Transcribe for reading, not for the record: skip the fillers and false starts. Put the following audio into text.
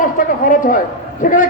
10 টাকা খরচ হয়, সেখানে।